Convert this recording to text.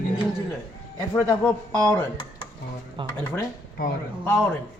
Engine oil. এরপরে তারপর পাওয়ার oil. এরপরে পাওয়ার অয়েল।